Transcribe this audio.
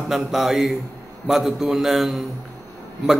Ng tao ay matutunang.